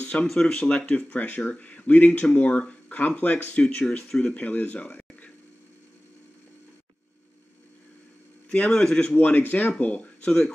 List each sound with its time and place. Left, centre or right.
0.0 s a sound: left
0.5 s speech: centre
1.0 s speech: left
3.5 s speech: centre
8.5 s speech: left
9.1 s speech: left